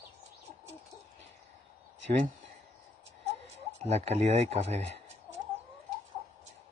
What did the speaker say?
¿Sí ven? La calidad de café.